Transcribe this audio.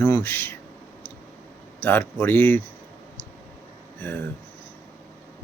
মানুষ। তারপরে।